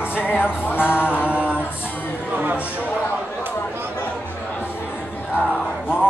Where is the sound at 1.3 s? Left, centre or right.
Right.